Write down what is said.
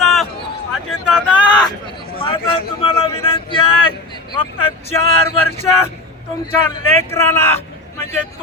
अजित दादा, माझं तुम्हाला विनंती आहे, फक्त 4 वर्ष तुमच्या लेकराला म्हणजे.